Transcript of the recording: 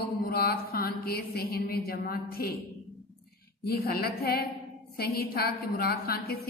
मुराद खान के सहन में जमा थे। ये गलत है। सही था कि मुराद खान के।